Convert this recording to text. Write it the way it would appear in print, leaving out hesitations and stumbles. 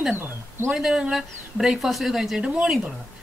തന്നെ തുടങ്ങാം. മോർണിംഗ് തന്നെ നിങ്ങളെ ബ്രേക്ക്ഫാസ്റ്റ് കഴിച്ചിട്ട് മോർണിംഗ് തുടങ്ങാം.